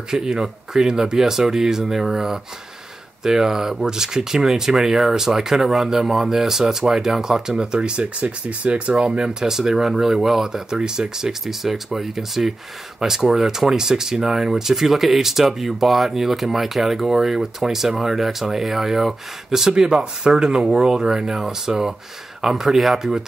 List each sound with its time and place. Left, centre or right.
0.1 s speech: centre